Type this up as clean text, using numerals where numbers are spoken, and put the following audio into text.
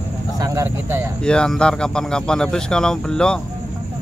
Sanggar kita ya. Ya ntar kapan-kapan habis kalau belum.